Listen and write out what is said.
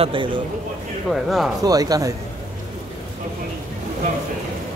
ったけど。そうやな。そうはいかない。